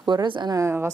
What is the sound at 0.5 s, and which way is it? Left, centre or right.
Speech, right.